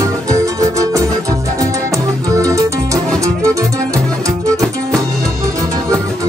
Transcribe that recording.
(no speech)